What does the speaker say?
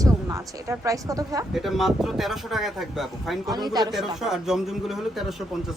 ওড়না আছে। এটার প্রাইস কত ভাইয়া? এটা মাত্র 1300 টাকায় থাকবে আপু। ফাইন কটন গুলো 1300 আর জমজম গুলো হলো 1350।